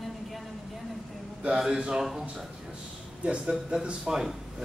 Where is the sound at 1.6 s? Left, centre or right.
Centre.